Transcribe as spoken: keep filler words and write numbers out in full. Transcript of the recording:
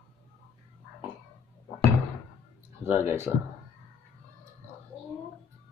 Bentar guys lah.